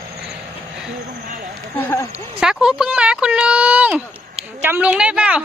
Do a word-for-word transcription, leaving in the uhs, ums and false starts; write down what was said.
สาคูเพิ่งมาคุณลุง จำลุงได้เปล่า?